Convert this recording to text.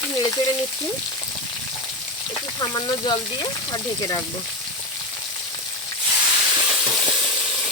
নেড়ে চেড়ে নিচ্ছি, একটু সামান্য জল দিয়ে আর ঢেকে রাখবো।